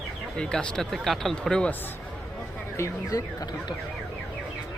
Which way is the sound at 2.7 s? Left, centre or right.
Left.